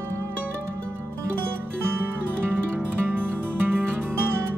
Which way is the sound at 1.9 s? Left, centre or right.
Right.